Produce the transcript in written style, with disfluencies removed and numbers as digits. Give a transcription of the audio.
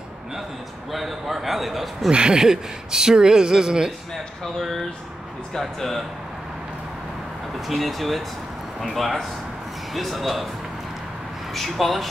Nothing. It's right up our alley. That's for sure. Right. Sure is, isn't it? Mismatched colors. It's got a patina to it on glass. This I love. Shoe polish.